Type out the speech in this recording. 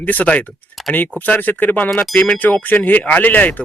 दिसत आहेत. आणि खूप सारे शेतकरी बांधवांना पेमेंटचे ऑप्शन हे आलेले आहेत.